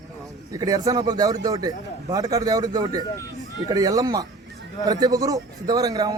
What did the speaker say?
ఇక్కడ ఎర్రసానపల్లి దేవరిద్ది ఒకటి, బాటకాడ దేవరిద్ది ఒకటి, ఇక్కడ ఎల్లమ్మ, ప్రతి ఒక్కరు సిద్ధవరం గ్రామం.